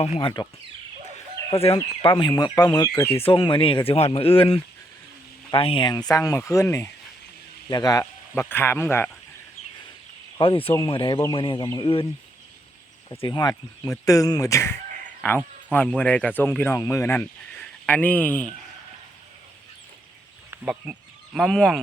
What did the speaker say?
ฮอดดอก เขาสิปลาหมึกก็สิส่งมื้อนี้ก็สิฮอดมื้ออื่น ปลาแห้งสั่งเมื่อคืนนี่ แล้วก็บักขามก็ เขาสิส่งมื้อใดบ่มื้อนี้ก็มื้ออื่น ก็สิฮอดมื้อตึงมื้อ เอาฮอดมื้อใดก็ส่งพี่น้องมื้อนั้น อันนี้ บักมะม่วง